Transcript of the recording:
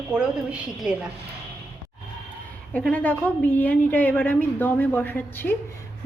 করেও তুমি শিখলে না। এখানে দেখো বিরিয়ানিটা এবার আমি দমে বসাচ্ছি।